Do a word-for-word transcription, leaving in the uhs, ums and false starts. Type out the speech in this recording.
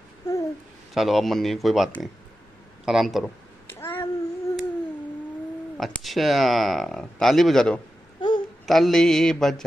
चलो अब मन नहीं, कोई बात नहीं, आराम करो। अच्छा ताली बजा दो, ताली बजा।